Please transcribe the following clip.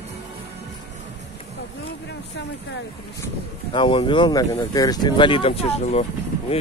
Ну, мы прям в самый край пришли. А вон, видал, ты говоришь, инвалидам тяжело.